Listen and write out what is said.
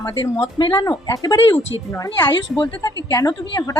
আমাদের মত মেলানো একেবারেই উচিত নয়। আয়ুষ বলতে থাকে, কেন তুমি হঠাৎ